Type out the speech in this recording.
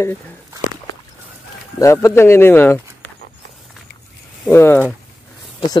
Dapat yang ini mah. Wah.